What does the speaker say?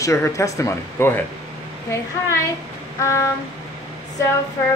Share her testimony. Go ahead. Okay, hi. So for